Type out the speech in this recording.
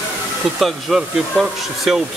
Тут так жаркий парк, що вся.